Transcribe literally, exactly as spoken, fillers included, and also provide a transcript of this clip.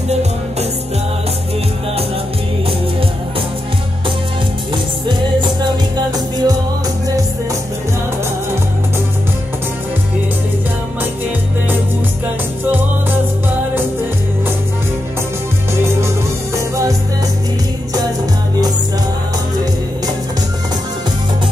De dónde estás, gitana mía. Es esta mi canción desesperada, que te llama y que te busca en todas partes, pero dónde vas de ti ya nadie sabe.